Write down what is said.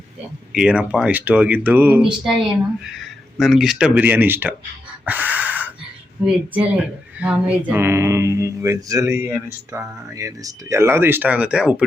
ಏನಪ್ಪ ಇಷ್ಟವಾಗಿದ್ದು? ನಿಮ್ಗೆ ಇಷ್ಟ ಏನು? ನನಗಿಷ್ಟ ಬಿರಿಯಾನಿ ಇಷ್ಟ. ವೆಜ್ಜಲ್ಲೇ ಹೇಳು, ನಾನ್ ವೆಜ್. ವೆಜ್ಜಲ್ಲಿ ಏನಿಷ್ಟ? ಏನಿಷ್ಟ? ಎಲ್ಲದೂ ಇಷ್ಟ ಆಗುತ್ತೆ. ಉಪ್ಪಿಟ್ಟು.